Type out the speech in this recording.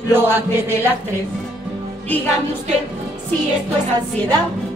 Antes de las 3. Dígame usted si esto es ansiedad.